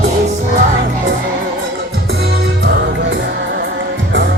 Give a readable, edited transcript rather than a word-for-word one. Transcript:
இயேசு ஆண்டவர்.